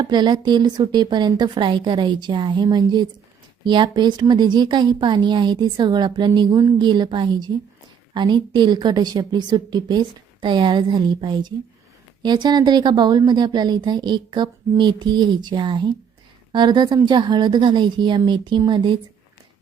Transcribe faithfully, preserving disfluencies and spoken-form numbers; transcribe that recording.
आपल्याला तेल सुटेपर्यंत फ्राय करायचे आहे, म्हणजेच या पेस्टमध्ये जे काही पाणी आहे ते सगळं आपलं निघून गेलं पाहिजे आणि तेलकट अशी आपली सुट्टी पेस्ट तयार झाली पाहिजे. याच्यानंतर एका बाउलमध्ये आपल्याला इथं एक कप मेथी घ्यायची आहे. अर्धा चमचा हळद घालायची या मेथीमध्येच.